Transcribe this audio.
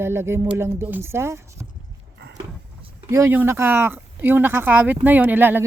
Ilalagay mo lang doon sa yun, yung nakakawit na yun, ilalagay.